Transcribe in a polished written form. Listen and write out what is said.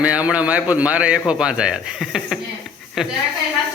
મેં હમણાં આપ્યું તો મારે 105 આયા.